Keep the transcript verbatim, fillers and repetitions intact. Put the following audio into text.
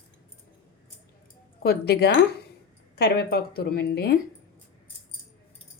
కొద్దిగా కరివేపాకు తురుమండి.